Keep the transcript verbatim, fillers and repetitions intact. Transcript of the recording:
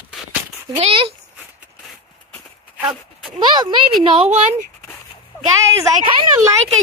With, uh, well, maybe no one. Guys, I kind of like a